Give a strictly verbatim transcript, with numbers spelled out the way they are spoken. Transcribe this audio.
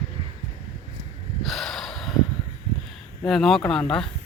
ഇത് നോക്കണണ്ട.